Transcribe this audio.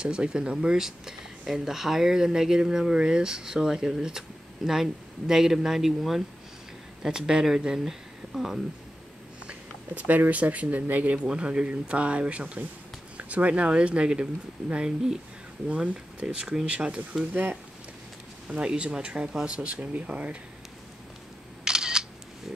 Says like the numbers, and the higher the negative number is, so like if it's negative 91, that's better reception than negative 105 or something. So right now it is negative 91. Take a screenshot to prove that. I'm not using my tripod, so it's going to be hard.